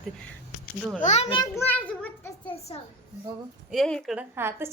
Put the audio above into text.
बघू ये इकडं. हा.